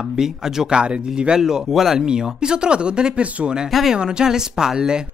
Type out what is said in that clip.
a giocare di livello uguale al mio, mi sono trovato con delle persone che avevano già alle spalle.